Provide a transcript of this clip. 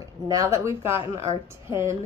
Now that we've gotten our 10